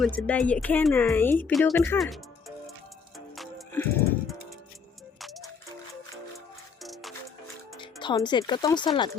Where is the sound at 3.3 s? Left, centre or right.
Centre.